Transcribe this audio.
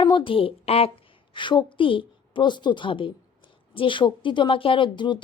মধ্যে এক শক্তি প্রস্তুত হবে, যে শক্তি তোমাকে আরও দ্রুত।